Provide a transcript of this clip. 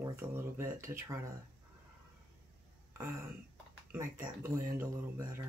Forth a little bit to try to make that blend a little better.